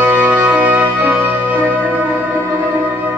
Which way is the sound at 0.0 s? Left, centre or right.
Right.